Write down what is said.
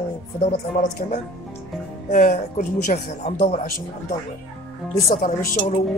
في دولة الإمارات كمان. كنت مشغل، عم دور على شغل، عم دور، لسه طالع من الشغل.